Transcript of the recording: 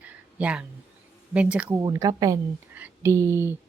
อย่าง เบญจกูลก็เป็น D.